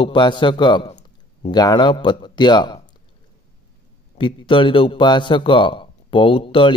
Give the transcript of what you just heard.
ଉପାସକ ଗାଣପତ୍ୟ। ପିତ୍ତଳିର ଉପାସକ ପୌତଳି।